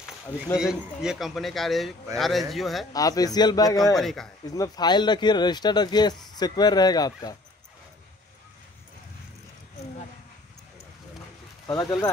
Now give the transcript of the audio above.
अब इसमें से ये कंपनी का RSGO है, ऑफिशियल बैग है, इसमें फाइल रखिए, रजिस्टर रखिए, सिक्योर रहेगा आपका। पता चल रहा है।